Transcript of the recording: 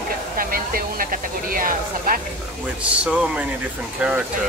Prácticamente una categoría salvaje. With so many different characters.